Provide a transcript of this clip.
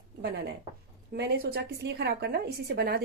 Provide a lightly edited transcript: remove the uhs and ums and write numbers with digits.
बनाना है। मैंने सोचा किस लिए ख़राब करना, इसी से बना।